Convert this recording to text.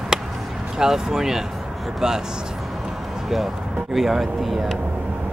California or bust. Let's go. Here we are at the